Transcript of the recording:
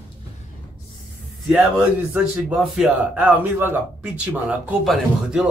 Servus, Visočnik Mafija. Evo, midva ga pičima na kopanje v hotelu.